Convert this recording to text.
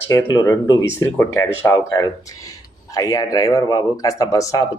చేతులు రెండు విసిరి కొట్టాడు షావుకారు. అయ్యా డ్రైవర్ బాబు, కాస్త బస్సు ఆపు.